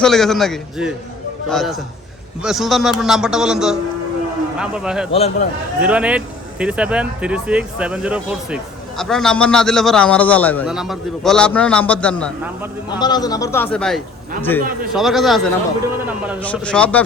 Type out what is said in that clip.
চলে গেছেন নাকি? জি। আচ্ছা সুলতান ভাই, আপনার নাম্বারটা বলেন তো। নাম্বার বলেন বলেন। 01837367046। আপনার নাম্বার না দিলে পরে আমারও জ্বালায় ভাই। না, নাম্বার দিব। বলে আপনারা নাম্বার দেন না। নাম্বার দিব। নাম্বার আছে, নাম্বার তো আছে ভাই। জি। সবার কাছে আছে নাম্বার। ভিডিওর মধ্যে নাম্বার আছে। সব।